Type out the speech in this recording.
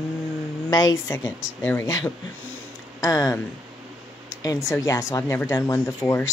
May 2nd. There we go. And so, yeah, so I've never done one before.